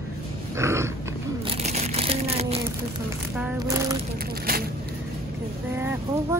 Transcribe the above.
$3.98 for some Starburst. I think I'm gonna get that. Oh, look.